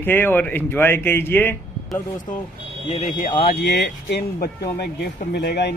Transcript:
देखिए और एंजॉय कीजिए। हेलो दोस्तों, ये देखिए आज ये इन बच्चों में गिफ्ट मिलेगा।